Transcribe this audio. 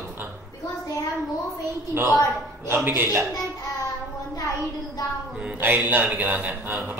Because they have no faith in No. God. They நம்பிக்கை இல்ல. Think that அவங்க வந்து idol தான் அவங்க. ஐடல் தான் நினைக்கிறாங்க.